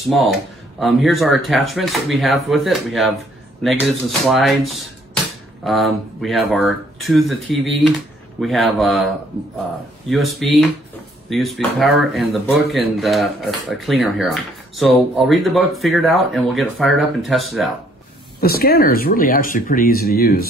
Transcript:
Small. Here's our attachments that we have with it. We have negatives and slides. We have our to the TV. We have a USB, the USB power, and the book, and a cleaner here on. So I'll read the book, figure it out, and we'll get it fired up and test it out. The scanner is really actually pretty easy to use.